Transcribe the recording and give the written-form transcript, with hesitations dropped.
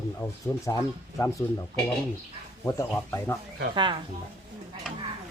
เอา03 30ดอกเพราะว่ามันหัวจะออกไปเนาะ ครับ ค่ะ นั่นล่ะ